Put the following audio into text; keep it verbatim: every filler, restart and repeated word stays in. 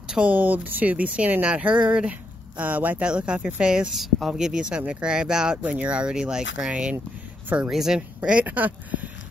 Told to be seen and not heard. Uh, wipe that look off your face. I'll give you something to cry about when you're already like crying for a reason, right?